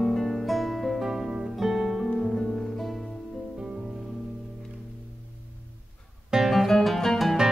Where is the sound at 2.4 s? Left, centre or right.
Centre.